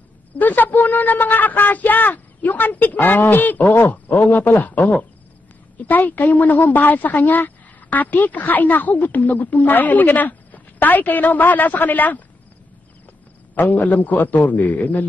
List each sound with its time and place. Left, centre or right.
0.4 s a woman's voice: left
13.6 s a woman's voice: left